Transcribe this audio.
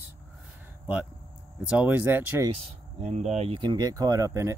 But it's always that chase, and you can get caught up in it.